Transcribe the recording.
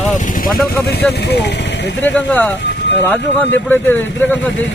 mandal commission కు వ్యతిరేకంగా రాజీవ్ గాంధీ ఎప్పుడైతే వ్యతిరేకంగా